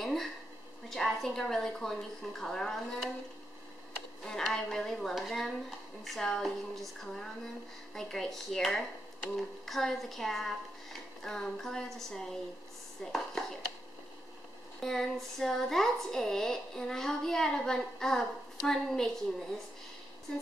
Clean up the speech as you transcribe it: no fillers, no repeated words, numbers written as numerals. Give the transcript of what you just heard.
Which I think are really cool, and you can color on them. And I really love them. And so you can just color on them, like right here, and color the cap, color the sides, like here. And so that's it, and I hope you had a fun making this. Since